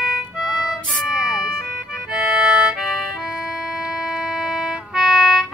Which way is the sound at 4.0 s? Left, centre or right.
Centre.